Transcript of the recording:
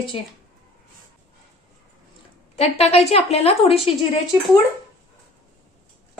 त्यात टाकायची आपल्याला थोडीशी जिऱ्याची पूड.